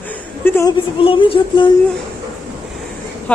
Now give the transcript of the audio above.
Bir daha bizi bulamayacaklar ya.